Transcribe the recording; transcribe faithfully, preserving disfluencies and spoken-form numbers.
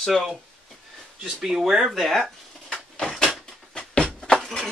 So just be aware of that.